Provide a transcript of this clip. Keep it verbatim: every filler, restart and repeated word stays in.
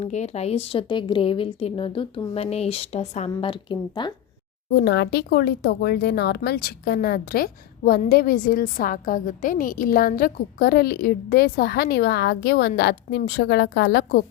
ನನಗೆ ರೈಸ್ ಜೊತೆ ಗ್ರೇವಿಲಿ ತಿನ್ನೋದು ತುಂಬಾ ಇಷ್ಟ ಸಾಂಬಾರ್ಗಿಂತ. ನೀವು ನಾಟಿ ಕೋಳಿ ತೊಗೊಳ್ದೆ ನಾರ್ಮಲ್ ಚಿಕನ್ ಆದರೆ ಒಂದೇ ವಿಸಿಲ್ ಸಾಕಾಗುತ್ತೆ. ನೀ ಇಲ್ಲಾಂದರೆ ಕುಕ್ಕರಲ್ಲಿ ಇಡದೆ ಸಹ ನೀವು ಹಾಗೆ ಒಂದು ಹತ್ತು ನಿಮಿಷಗಳ ಕಾಲ ಕುಕ್.